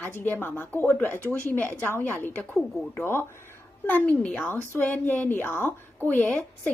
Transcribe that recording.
ကြီးထဲမှာကိုယ့်အတွက်အကျိုးရှိမဲ့အကြောင်းအရာလေးတစ်ခုကိုတော့မှတ်မိနေအောင်စွဲမြဲနေအောင်ကိုယ့်ရဲ့စိတ်။